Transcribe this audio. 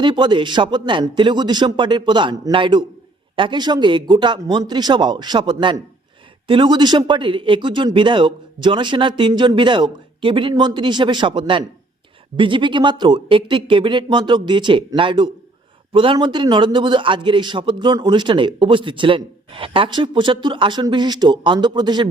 পদে শপথ নেন তেলুগু দেশম পার্টির প্রধান নাইডু। একই সঙ্গে গোটা মন্ত্রিসভাও শপথ নেন। তেলুগু দেশম পার্টির 21 জন বিধায়ক, জনসেনার 3 জন বিধায়ক ক্যাবিনেট মন্ত্রী হিসেবে শপথ নেন। বিজেপিকে মাত্র একটি ক্যাবিনেট মন্ত্রক দিয়েছে নাইডু। প্রধানমন্ত্রী নরেন্দ্র মোদী আজকের এই শপথ গ্রহণ অনুষ্ঠানে উপস্থিত ছিলেন। 175 আসন বিশিষ্ট অন্ধ্রপ্রদেশের।